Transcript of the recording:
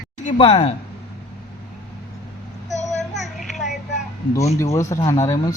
की बाय. 2 दिवस राहणार आहे म्हणून.